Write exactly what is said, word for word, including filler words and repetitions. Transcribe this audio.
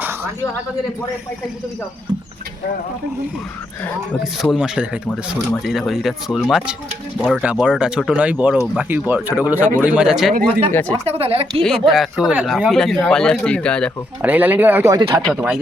বাকি শোল মাছটা দেখাই তোমাদের, শোল মাছ। এই দেখো, এইটা শোল মাছ, বড়টা, বড়টা, ছোট নয়, বড়। বাকি বড়- ছোটগুলো সব বড়ই মাছ আছে, ঠিক আছে। এই দেখো, লাফি লাফি পালিয়ে যাচ্ছে এটা দেখো। আরে এই লাইনটা হয়তো হয়তো ছাড়তে হতো।